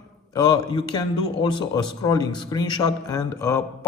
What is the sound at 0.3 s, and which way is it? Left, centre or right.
A man's voice, centre.